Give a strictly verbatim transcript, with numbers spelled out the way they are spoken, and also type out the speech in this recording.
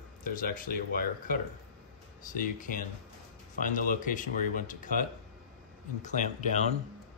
There's actually a wire cutter. So you can find the location where you want to cut and clamp down.